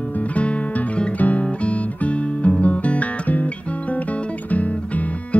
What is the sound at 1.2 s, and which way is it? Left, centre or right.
Music, left.